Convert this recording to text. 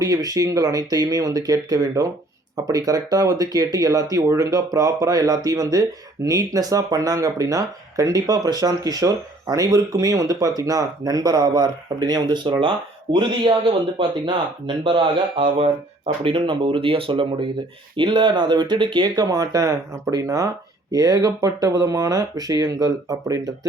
விஷயங்கள் அனைத்தையுமே வந்து கேட்க வேண்டும். அப்படி கரெக்டாக வந்து கேட்டு எல்லாத்தையும் ஒழுங்காக ப்ராப்பராக எல்லாத்தையும் வந்து நீட்னஸாக பண்ணாங்க அப்படின்னா கண்டிப்பாக பிரசாந்த் கிஷோர் அனைவருக்குமே வந்து பார்த்திங்கன்னா நண்பர் ஆவார் அப்படின்னே வந்து சொல்லலாம். உறுதியாக வந்து பார்த்திங்கன்னா நண்பராக ஆவார் அப்படின்னு நம்ம உறுதியாக சொல்ல முடியுது. இல்லை நான் அதை விட்டுட்டு கேட்க மாட்டேன் அப்படின்னா ஏகப்பட்ட விதமான விஷயங்கள் அப்படின்றது.